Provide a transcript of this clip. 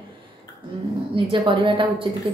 ନିଜେ କରିବାଟା ଉଚିତ କି।